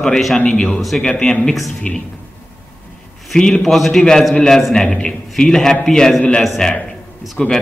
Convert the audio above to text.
परेशानी भी हो, उसे कहते हैं mixed feeling। Feel positive as well as negative, feel happy as well as sad, इसको कहते।